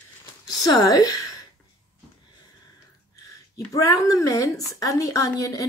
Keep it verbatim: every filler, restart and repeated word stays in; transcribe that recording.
So you brown the mince and the onion in